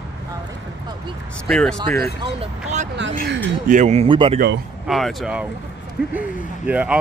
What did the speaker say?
Oh, they finna fuck. They finna lock Spirit, spirit. us on the parking lot. Yeah, we about to go. All right, y'all. Yeah.